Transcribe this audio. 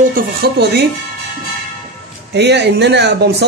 نقطة في الخطوة دي هي ان أنا ابقى.